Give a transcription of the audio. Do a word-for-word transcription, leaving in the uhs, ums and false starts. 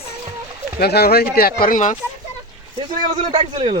সাগর ভাই, একটু এক করেন মাছ। চলে গেল, চলে টাক চলে গেল।